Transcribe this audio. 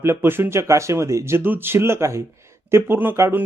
आपल्या पशूंच्या काशेमध्ये जे दूध शिल्लक आहे ते पूर्ण काढून.